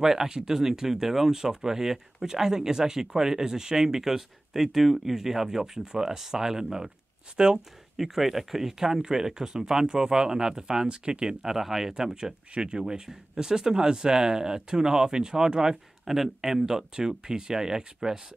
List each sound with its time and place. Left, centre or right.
0.0 s speech: centre
8.1 s speech: centre
11.5 s speech: centre
11.9 s speech: centre